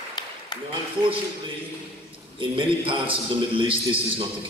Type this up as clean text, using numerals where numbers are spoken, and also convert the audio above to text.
Now, unfortunately, in many parts of the Middle East, this is not the